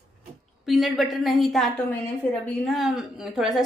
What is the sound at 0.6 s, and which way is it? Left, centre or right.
A woman's voice, centre.